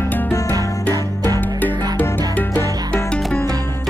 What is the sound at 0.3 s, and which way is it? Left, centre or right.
Music, left.